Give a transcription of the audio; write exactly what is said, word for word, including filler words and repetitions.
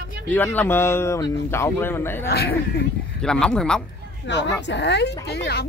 Với bánh lá mơ mình trộn lên mình ấy đó. Chị làm móng thằng móng. Làm bác sĩ, chị làm.